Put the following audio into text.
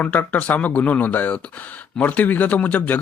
Contractor સામે ગુનો નોંધાયો હતો. મળતી વિગતો મુજબ.